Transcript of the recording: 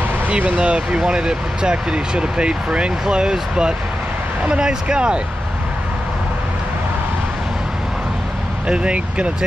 Even though if he wanted it protected, he should have paid for enclosed, but I'm a nice guy. It ain't gonna take